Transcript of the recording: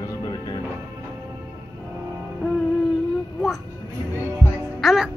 There's a bit of candy. I'm